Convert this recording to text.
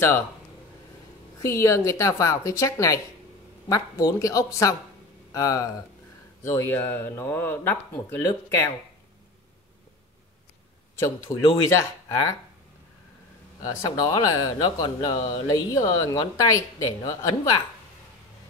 Giờ khi người ta vào cái check này bắt bốn cái ốc xong, rồi nó đắp một cái lớp keo trông thủi lùi ra. Sau đó là nó còn lấy ngón tay để nó ấn vào.